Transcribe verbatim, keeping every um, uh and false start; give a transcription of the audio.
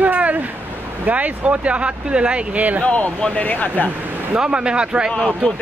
Well, guys, out there hot today like hell. No, Monday they hotter. No, man, me hot right no, now too.